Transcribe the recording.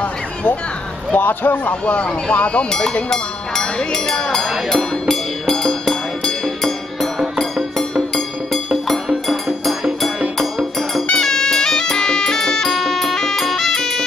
我華昌樓啊，話咗唔俾影噶嘛。唔俾影啊！